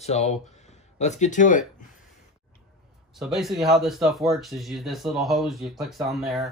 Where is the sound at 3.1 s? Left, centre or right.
Centre.